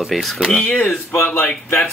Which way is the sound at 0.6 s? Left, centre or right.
Left.